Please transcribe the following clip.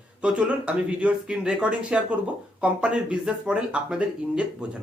তো চলুন, আমি ভিডিওর screen recording share করব, কোম্পানির বিজনেস মডেল আপনাদের ইনডেপথ বোঝানো।